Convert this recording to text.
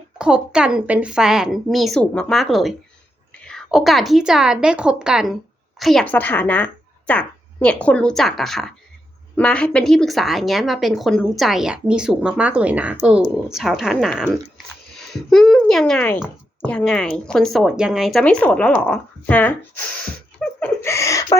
คบกันเป็นแฟนมีสูงมากๆเลย โอกาสที่จะได้คบกันขยับสถานะจากเนี่ยคนรู้จักอะค่ะ มาให้เป็นที่ปรึกษาอย่างเงี้ยมาเป็นคนรู้ใจอะมีสูงมากๆเลยนะเออชาวธาตุน้ำยังไง ยังไง คนโสดยังไงจะไม่โสดแล้วเหรอฮะ